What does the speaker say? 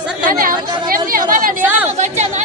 અને એમની અમારા દેશમાં બચ્ચા.